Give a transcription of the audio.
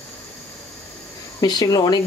মিষ্টিগুলো অনেক।